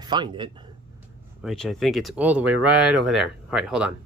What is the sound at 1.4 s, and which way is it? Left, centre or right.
Speech, centre.